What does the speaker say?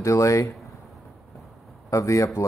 Delay of the upload.